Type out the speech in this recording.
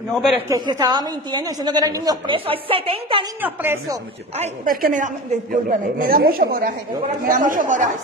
No, pero es que estaba mintiendo, diciendo que eran niños presos. Hay 70 niños presos. Ay, pero es que me da, discúlpeme, me da mucho coraje. Me da mucho coraje.